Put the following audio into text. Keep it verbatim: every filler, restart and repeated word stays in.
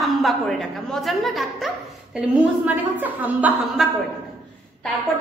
হাম্বা করে ডাকা। মজার না ডাকটা? তাহলে মুজ মানে হচ্ছে হাম্বা হাম্বা করে ডাকা। তারপর।